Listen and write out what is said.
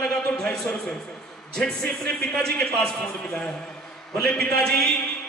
लगा तो 250 रुपए। झट से अपने पिताजी के पास फोन मिलाया, बोले पिताजी।